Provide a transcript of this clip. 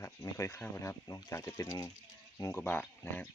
ไม่ค่อยเข้านะครับ นอกจากจะเป็น งูกระบะนะฮะ